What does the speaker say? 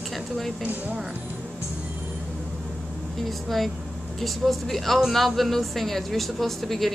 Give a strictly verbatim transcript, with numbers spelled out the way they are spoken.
Can't do anything more. He's like, you're supposed to be, oh, now the new thing is, you're supposed to be getting